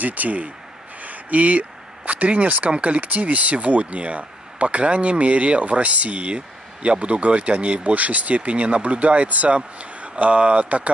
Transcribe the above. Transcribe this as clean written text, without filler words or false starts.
Детей. И в тренерском коллективе сегодня, по крайней мере в России, я буду говорить о ней в большей степени, наблюдается такая.